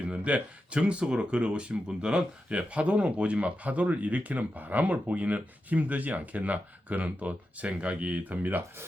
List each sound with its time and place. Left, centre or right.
0.0 s speech: right